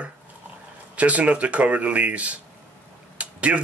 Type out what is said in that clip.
Just enough to cover the leaves. Give